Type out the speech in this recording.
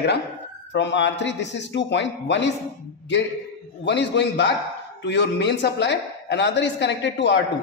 From R3, this is 2 point. One is going back to your main supply, another is connected to R2.